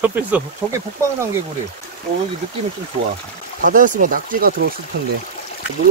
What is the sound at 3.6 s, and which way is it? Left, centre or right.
Speech, right.